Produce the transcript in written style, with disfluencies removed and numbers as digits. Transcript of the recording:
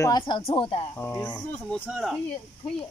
花草做的。你是坐什么车的？可以可以。